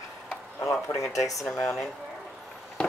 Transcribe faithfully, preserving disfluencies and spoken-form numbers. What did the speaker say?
I like putting a decent amount in.